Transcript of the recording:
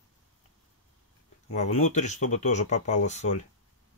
Вовнутрь, чтобы тоже попала соль.